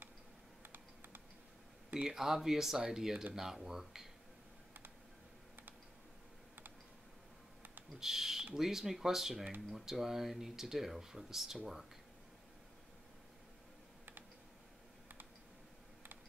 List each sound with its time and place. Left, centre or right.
0.6 s typing: right
2.0 s speech: centre
8.0 s a sound: centre
8.5 s speech: centre